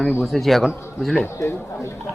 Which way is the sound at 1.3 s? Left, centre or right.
Left.